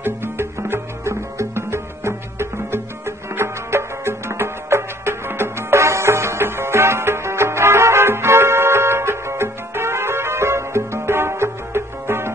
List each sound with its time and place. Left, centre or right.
0.0 s music: right